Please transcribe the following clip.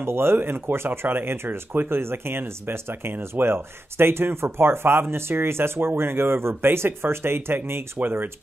Below, and of course I'll try to answer it as quickly as I can, as best I can as well. Stay tuned for part 5 in this series. That's where we're going to go over basic first aid techniques, whether it's